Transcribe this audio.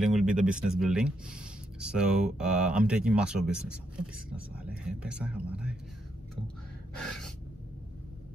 Will be the business building. So I'm taking Master of Business. Business वाले हैं, पैसा कमाना है तो।